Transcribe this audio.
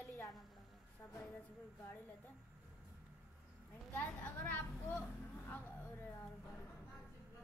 जाना पड़ेगा। सब इधर से कोई गाड़ी लेते हैं। एंड गाइस अगर आपको, अरे यार गाड़ी।